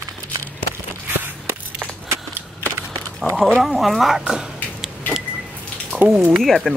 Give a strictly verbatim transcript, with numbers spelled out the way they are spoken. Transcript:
Oh, hold on, unlock. Cool, he got them.